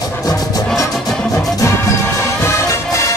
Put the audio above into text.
(no speech)